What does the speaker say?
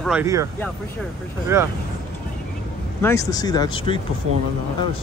Right here. Yeah, for sure, for sure. Yeah. Nice to see that street performer, though. That was